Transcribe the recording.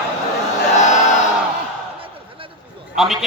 আমি কি